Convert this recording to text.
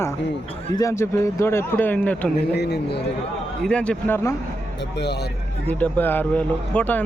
ఇదే అని చెప్పి దూడ ఎప్పుడే అయినట్టుంది ఇది. ఇదే అని చెప్పినారనా? 76. ఇది 76,000. పూట.